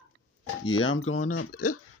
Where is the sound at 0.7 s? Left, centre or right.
Left.